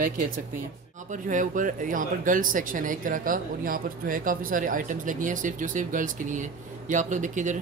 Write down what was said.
खेल सकते हैं। यहाँ पर जो है ऊपर यहाँ पर गर्ल्स सेक्शन है एक तरह का, और यहाँ पर जो है काफ़ी सारे आइटम्स लगी हैं सिर्फ जो सिर्फ गर्ल्स के लिए हैं। ये आप लोग देखिए इधर।